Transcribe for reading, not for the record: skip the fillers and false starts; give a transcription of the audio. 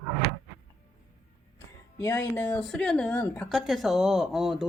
이 아이는 수련은 바깥에서.